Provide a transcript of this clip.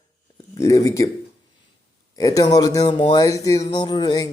ലഭിക്കും. ഏറ്റവും കുറഞ്ഞത് 3200 രൂപയെങ്കിലും.